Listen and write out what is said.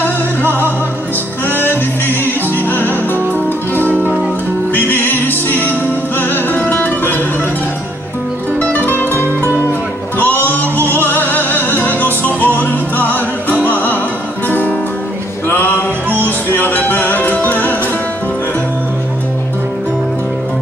Qué difícil es vivir sin verte. No puedo soportar jamás la angustia de perderte.